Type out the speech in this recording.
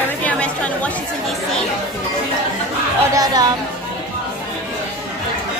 Caribbean restaurant in Washington, D.C. Ordered.